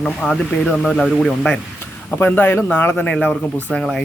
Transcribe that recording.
ആദ്യം പേര് തന്നവരിൽ അവർ കൂടി ഉണ്ടായിരുന്നു. അപ്പോൾ എന്തായാലും നാളെ തന്നെ എല്ലാവർക്കും പുസ്തകങ്ങൾ.